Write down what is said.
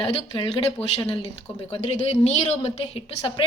ಅದು ಕೆಳಗಡೆ ಪೋರ್ಷನಲ್ಲಿ ನಿಂತ್ಕೊಬೇಕು. ಅಂದರೆ ಇದು ನೀರು ಮತ್ತು ಹಿಟ್ಟು ಸಪ್ರೇಟ್.